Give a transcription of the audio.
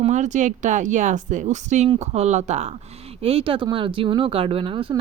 তোমার যে একটা ইয়ে আছে উচ্ছৃঙ্খলতা, এইটা তোমার জীবনেও কাটবে না। বলছে।